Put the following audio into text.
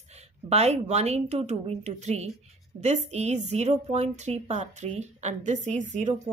by 1 into 2 into 3. This is 0.3 power 3 and this is 0.